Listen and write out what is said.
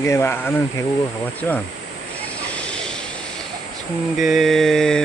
많은 계곡을 가봤지만 송계.